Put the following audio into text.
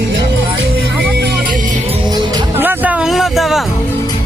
Lap tabang, lap tabang.